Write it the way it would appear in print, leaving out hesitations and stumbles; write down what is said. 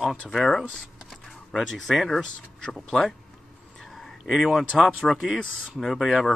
Ontiveros. Reggie Sanders, triple play. 81 Topps rookies. Nobody ever